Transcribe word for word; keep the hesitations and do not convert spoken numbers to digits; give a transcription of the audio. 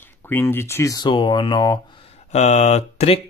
Quindi ci sono uh, tre.